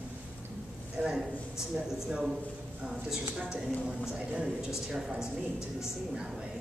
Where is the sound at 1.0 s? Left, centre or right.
Right.